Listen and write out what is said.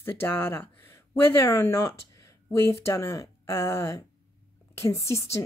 The data, whether or not we've done a consistent.